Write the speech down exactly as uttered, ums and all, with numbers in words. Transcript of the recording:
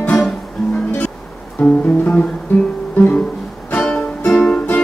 (no speech)